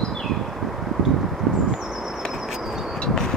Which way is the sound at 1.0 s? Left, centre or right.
Centre.